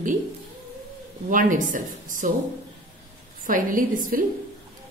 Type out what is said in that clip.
Be 1 itself. So finally this will